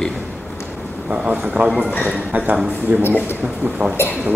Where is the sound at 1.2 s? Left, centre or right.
Right.